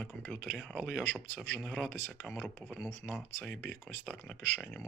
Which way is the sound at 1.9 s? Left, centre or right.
Left.